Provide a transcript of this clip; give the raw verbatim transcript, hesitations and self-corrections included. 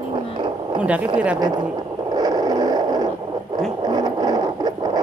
Lima. Mundake pira berarti? Lima kilo. Eh? Lima kilo.